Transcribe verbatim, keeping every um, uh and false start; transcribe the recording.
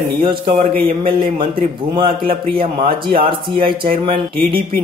నియోజకవర్గ ఎమ్మెల్యే మంత్రి భూమా అఖిలప్రియ, మాజీ RCI chairman, TDP.